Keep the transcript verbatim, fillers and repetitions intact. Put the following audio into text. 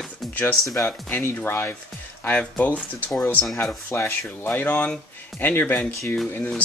Just about any drive. I have both tutorials on how to flash your LiteOn and your BenQ in the